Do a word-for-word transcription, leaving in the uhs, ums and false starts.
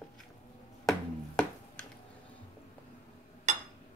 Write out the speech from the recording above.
음.